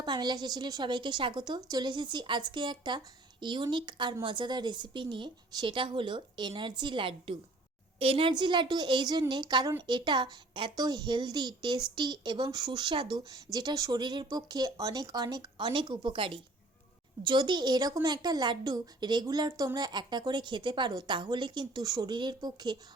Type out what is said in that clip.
Pamela সেসিলের সবাইকে স্বাগত। চলে এসেছি আজকে একটা ইউনিক আর মজাদার রেসিপি নিয়ে, সেটা হলো এনার্জি লাড্ডু। এনার্জি লাড্ডু এই জন্যে কারণ এটা এত হেলদি, টেস্টি এবং সুস্বাদু, যেটা শরীরের পক্ষে অনেক অনেক অনেক উপকারী। যদি এরকম একটা লাড্ডু রেগুলার তোমরা একটা করে খেতে পারো, তাহলে কিন্তু শরীরের পক্ষে